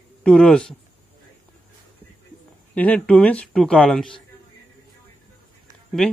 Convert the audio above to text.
2 rows. This is 2 means 2 columns.